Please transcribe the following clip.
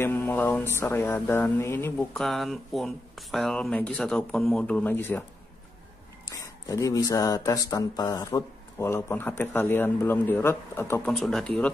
Game launcher ya, dan ini bukan file Magisk ataupun modul Magisk ya. Jadi bisa tes tanpa root, walaupun HP kalian belum di root ataupun sudah di root.